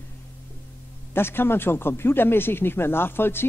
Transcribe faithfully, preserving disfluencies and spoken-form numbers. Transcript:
Das kann man schon computermäßig nicht mehr nachvollziehen.